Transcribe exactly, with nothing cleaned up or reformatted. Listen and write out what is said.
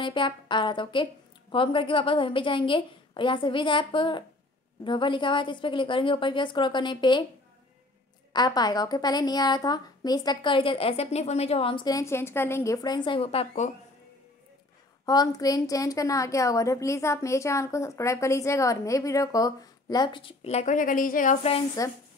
पे आप आ रहा था। ओके, होम करके वापस वहीं पे जाएंगे और यहाँ से with app drawer लिखा हुआ है तो इस पर क्लिक करेंगे। ऊपर की स्क्रॉल करने पे ऐप आएगा। ओके, पहले नहीं आ रहा था, मैं स्टार्ट कर रही थी। ऐसे अपने फ़ोन में जो home screen change कर लेंगे। Friends, I hope आपको home screen change करना आ गया होगा। तो प्लीज़ आप मेरे चैनल को सब्सक्राइब कर लीजिएगा और मेरे वीडियो को लाइक लाइक और शेयर कर लीजिएगा फ्रेंड्स।